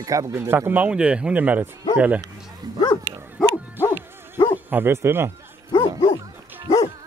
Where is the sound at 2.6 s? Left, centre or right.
Right.